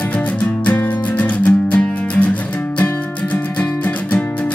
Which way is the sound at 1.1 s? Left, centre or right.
Centre.